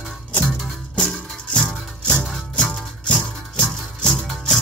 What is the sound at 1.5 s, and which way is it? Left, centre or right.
Music, centre.